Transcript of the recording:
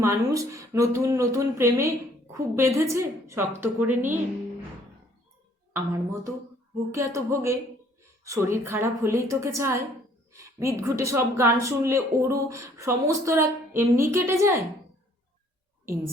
মানুষ নতুন নতুন প্রেমে খুব বেঁধেছে শক্ত করে নিয়ে। আমার মতো বুকে এত ভোগে, শরীর খারাপ হলেই তোকে চায়। বিদঘুটে সব গান শুনলে ওরও সমস্ত রাগ এমনি কেটে যায়।